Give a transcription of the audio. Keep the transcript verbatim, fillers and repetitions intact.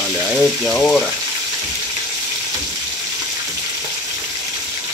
Dale a este ahora.